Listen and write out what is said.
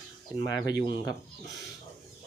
เป็นไม้พยุงครับ